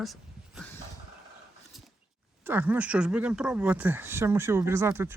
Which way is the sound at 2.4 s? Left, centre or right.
Centre.